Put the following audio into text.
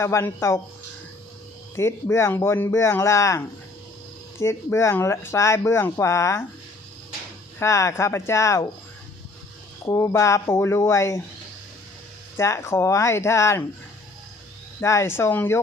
ะวันตก ทิศเบื้องบนเบื้องล่าง ทิศเบื้องซ้ายเบื้องขวา ข้าพเจ้า ครูบาปู่รวย จะขอให้ท่าน ได้ทรงยก